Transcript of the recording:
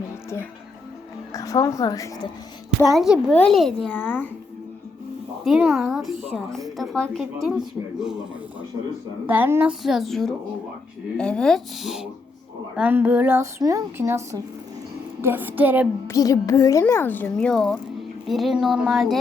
Miydi? Kafam karıştı. Bence böyleydi ya. Değil mi arkadaşlar? Siz de fark ettiniz mi? Ben nasıl yazıyorum? Evet. Ben böyle yazmıyorum ki, nasıl? Deftere biri böyle mi yazıyorum? Yo. Biri normalde.